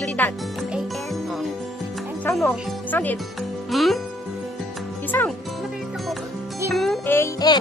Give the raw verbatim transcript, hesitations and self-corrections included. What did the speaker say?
You read that. M A N. Oh. Sound mo. Sound it. Hmm? You sound. Nakita ko. M A N.